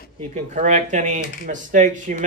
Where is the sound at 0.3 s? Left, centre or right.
Right.